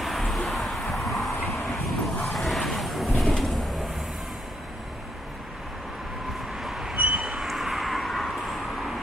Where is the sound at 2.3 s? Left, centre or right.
Centre.